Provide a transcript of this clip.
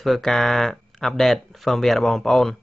ធ្វើការ update firmware របស់បងប្អូន។